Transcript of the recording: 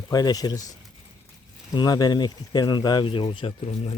Paylaşırız. Bunlar benim ektiklerimden daha güzel olacaktır onlar.